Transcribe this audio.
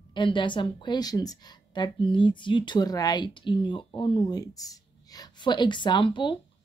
And there are some questions that need you to write in your own words. For example,